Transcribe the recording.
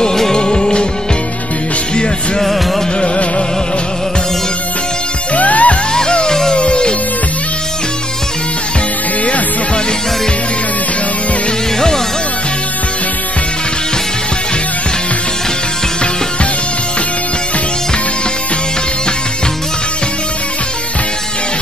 Ești viața mea. Γεια σου, παλικάρι, τι κάνεις καλό.